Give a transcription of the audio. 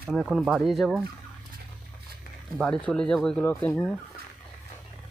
আমি এখন বাড়ি যাব, বাড়ি চলে যাবো এগুলোকে নিয়ে।